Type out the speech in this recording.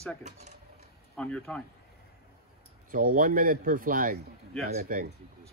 Seconds on your time. So 1 minute per flag. Yes. Kind of thing.